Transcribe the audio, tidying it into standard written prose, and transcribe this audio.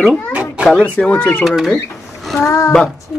Colours ఏమొచ్చాయి చూడండి. బా.